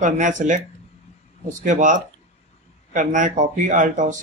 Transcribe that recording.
करना है सेलेक्ट, उसके बाद करना है कॉपी, अल्ट और।